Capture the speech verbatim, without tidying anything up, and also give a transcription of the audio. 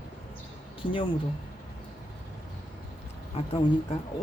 기념으로. 아까우니까.